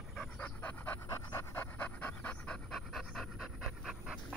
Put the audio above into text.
(no speech)